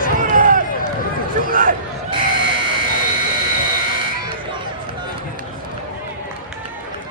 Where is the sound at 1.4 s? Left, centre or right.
Right.